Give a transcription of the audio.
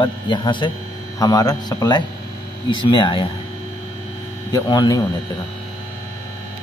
यहाँ से हमारा सप्लाई इसमें आया है, ये ऑन नहीं होने देगा।